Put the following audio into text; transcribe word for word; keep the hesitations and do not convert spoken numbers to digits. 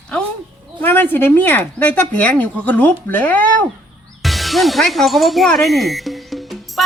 เอ้ามามันสิได้เมียได้แตะแผงนี่เขาก็ลุบแล้ว เงินขายเขาก็บ่พอได้นี่